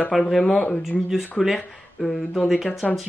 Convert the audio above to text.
Ça parle vraiment du milieu scolaire dans des quartiers un petit